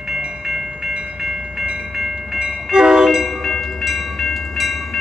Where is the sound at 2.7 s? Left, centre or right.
Right.